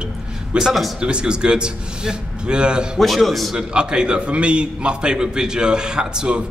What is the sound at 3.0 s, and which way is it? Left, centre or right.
Speech, centre.